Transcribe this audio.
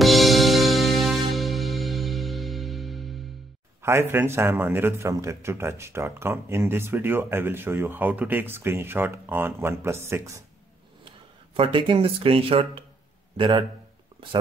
Hi friends, I am Anirudh from tech2touch.com. In this video, I will show you how to take screenshot on OnePlus 6. For taking the screenshot, there are